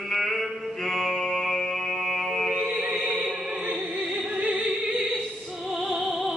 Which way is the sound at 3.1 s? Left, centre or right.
Centre.